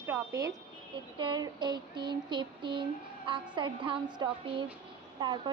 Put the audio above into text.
Stoppage, Sector 18, 15, Akshardham stoppage, তারপর।